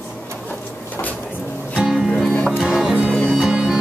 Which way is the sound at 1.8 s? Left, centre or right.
Centre.